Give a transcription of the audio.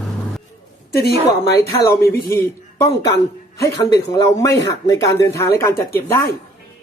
จะดีกว่าไหมถ้าเรามีวิธีป้องกันให้คันเบ็ดของเราไม่หักในการเดินทางและการจัดเก็บได้